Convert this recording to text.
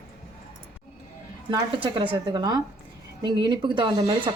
நாட்டு சர்க்கரை சேர்த்துக்கலாம். நீங்கள் இனிப்புக்கு தகுந்த மாதிரி.